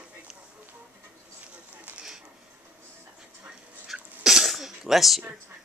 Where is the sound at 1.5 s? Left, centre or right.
Centre.